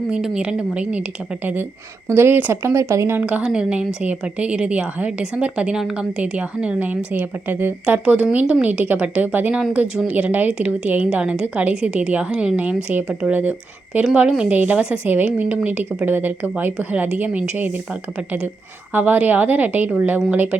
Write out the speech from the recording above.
மீண்டும் இரண்டு முறை நீட்டிக்கப்பட்டது. முதலில் செப்டம்பர் 14ஆக நிர்ணயம் செய்யப்பட்டு இறுதியாக டிசம்பர் 14ஆம் தேதியாக நிர்ணயம் செய்யப்பட்டது. தற்போது மீண்டும் நீட்டிக்கப்பட்டு 14 ஜூன் 2025 ஆனது கடைசி தேதியாக நிர்ணயம் செய்யப்பட்டுள்ளது. பெரும்பாலும் இந்த இலவச சேவை மீண்டும் நீட்டிக்கப்படுவதற்கு வாய்ப்புகள் அதிகம் என்றே எதிர்பார்க்கப்பட்டது. அவ்வாறே ஆதார் அட்டையில் உள்ள உங்களை.